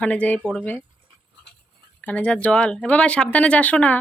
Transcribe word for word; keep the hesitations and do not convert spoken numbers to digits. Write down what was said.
ওখানে যেয়ে পড়বে। ওখানে যা জল। এ বাবা, সাবধানে যাসো না।